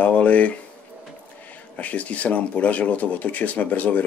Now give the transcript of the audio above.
Naštěstí se nám podařilo to otočit, jsme brzo.